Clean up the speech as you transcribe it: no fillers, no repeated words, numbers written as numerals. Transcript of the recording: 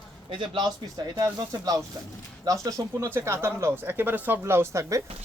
এই যে ব্লাউজ পিসটা, এটা আসবে হচ্ছে ব্লাউজটা। ব্লাউজটা সম্পূর্ণ হচ্ছে কাতান ব্লাউজ, একেবারে সফট ব্লাউজ থাকবে।